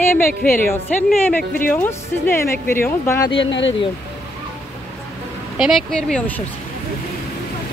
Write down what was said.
Emek veriyorsun. Sen ne emek veriyorsunuz? Siz ne emek veriyorsunuz? Bana diyenlere diyorum. Emek vermiyormuşuz.